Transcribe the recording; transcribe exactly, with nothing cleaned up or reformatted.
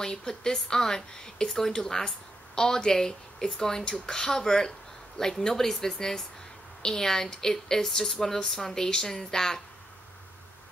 When you put this on, it's going to last all day. It's going to cover like nobody's business, and it is just one of those foundations that